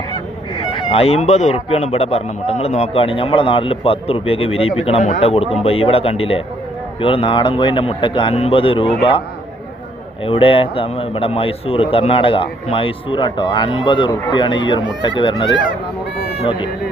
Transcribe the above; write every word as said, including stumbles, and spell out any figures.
അമ്പത് ഉറുപ്പ്യാണ് ഇവിടെ പറഞ്ഞ മുട്ട. നിങ്ങൾ നോക്കുകയാണെങ്കിൽ നമ്മളെ നാട്ടിൽ പത്ത് റുപ്യക്ക് വിരിയിപ്പിക്കണ മുട്ട കൊടുക്കുമ്പോൾ ഇവിടെ കണ്ടില്ലേ, പ്യൂർ നാടൻ കോഴിന്റെ മുട്ടക്ക് അൻപത് രൂപ. എവിടെ? ഇവിടെ മൈസൂർ, കർണാടക മൈസൂർ ആട്ടോ. അൻപത് റുപ്യാണ് ഈ ഒരു മുട്ടക്ക് വരുന്നത്. നോക്കി.